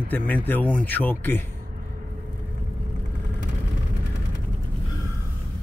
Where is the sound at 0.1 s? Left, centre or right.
Centre.